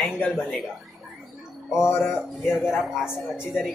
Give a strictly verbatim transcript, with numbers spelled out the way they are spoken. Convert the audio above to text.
Triangle बनेगा। और ये अगर आप आसन अच्छी तरीके।